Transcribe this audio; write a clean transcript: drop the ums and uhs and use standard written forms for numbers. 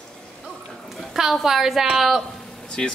Cauliflower's out. See, it's